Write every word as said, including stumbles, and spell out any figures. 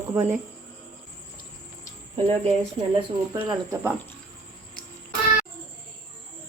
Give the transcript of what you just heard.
മോനെ. Hello guys, നല്ല super kalathappam.